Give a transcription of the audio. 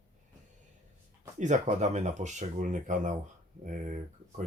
I zakładamy na poszczególny kanał.